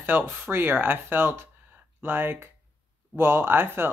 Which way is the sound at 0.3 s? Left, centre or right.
Right.